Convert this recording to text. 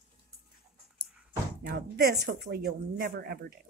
Now this, hopefully you'll never ever do.